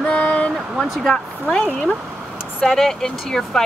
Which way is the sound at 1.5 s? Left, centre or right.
Centre.